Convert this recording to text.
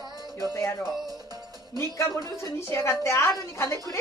よてやろう。3日も留守にしやがって R に金くれ。